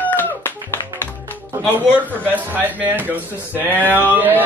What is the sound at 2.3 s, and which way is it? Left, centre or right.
Chicken, right.